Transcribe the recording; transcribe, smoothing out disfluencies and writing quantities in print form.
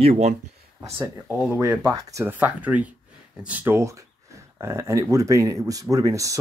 New one. I sent it all the way back to the factory in Stoke, and it would have been a.